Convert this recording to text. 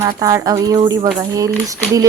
आता एवढी बघा, हे लिस्ट दिली.